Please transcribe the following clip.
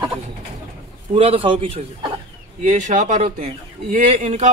पूरा दिखाओ पीछे से। ये शाहपर होते हैं, ये इनका।